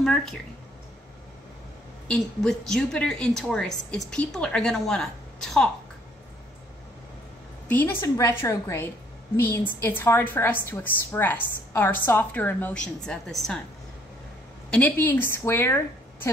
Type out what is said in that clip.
Mercury with Jupiter in Taurus is people are going to want to talk. Venus in retrograde means it's hard for us to express our softer emotions at this time. And it being square to